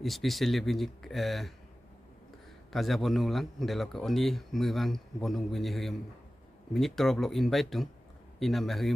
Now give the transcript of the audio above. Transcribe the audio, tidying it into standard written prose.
Especially binyik Taja Bonung lang, delokke Oni Mibang Bonung binyi hiyum, binyik torop lok invite tung. Iname hiyum.